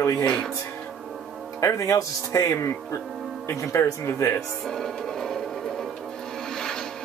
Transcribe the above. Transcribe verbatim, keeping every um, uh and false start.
Really hate. Everything else is tame in comparison to this.